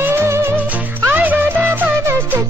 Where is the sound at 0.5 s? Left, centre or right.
Right.